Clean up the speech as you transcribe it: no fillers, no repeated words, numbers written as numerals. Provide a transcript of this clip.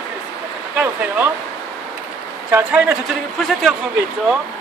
있습니다. 자, 가까이 오세요. 자, 차에는 전체적인 풀세트가 구성되어 있죠.